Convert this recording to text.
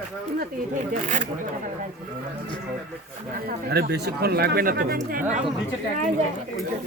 আরে বেশিক্ষণ লাগবে না তো।